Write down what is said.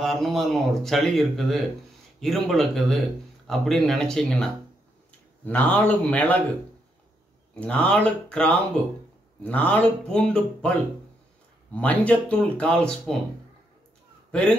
சாதாரணமாக ஒரு சளி இருக்குது, இரும்பல் இருக்குது அப்படின்னு நினச்சிங்கன்னா 4 மிளகு, 4 கிராம்பு, 4 பூண்டு பல், மஞ்சத்தூள் 1/4 ஸ்பூன்,